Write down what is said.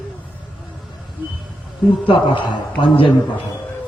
কুর্তা পাঠায়, পাঞ্জাবি পাঠায়।